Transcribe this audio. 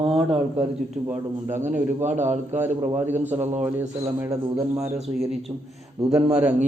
ആൾക്കാർ ചുറ്റുപാടുമുണ്ട്. അങ്ങനെ ഒരുപാട് ആൾക്കാർ പ്രവാചകൻ സല്ലല്ലാഹു അലൈഹി വസല്ലമയുടെ ദൂതന്മാരെ സ്വീകരിച്ചും ദൂതന്മാരെ.